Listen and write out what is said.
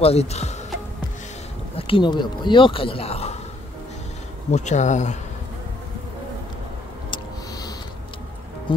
Cuadrito. Aquí no veo pollos, callao. Mucha.